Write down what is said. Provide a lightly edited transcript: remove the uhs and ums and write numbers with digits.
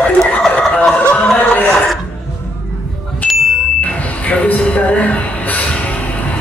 Bagus sih kalian.